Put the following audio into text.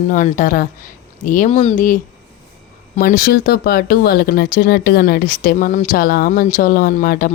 అంటారా? ఏముంది, మనుషులతో పాటు వాళ్ళకి నచ్చినట్టుగా నడిస్తే మనం చాలా మంచోళ్ళం అన్నమాట.